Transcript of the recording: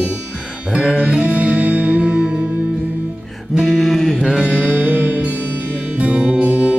Ré, mi, mi, ré, do.